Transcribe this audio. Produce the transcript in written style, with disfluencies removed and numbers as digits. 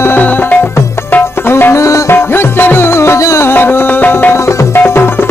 آئون نه آهيان چريو يارو.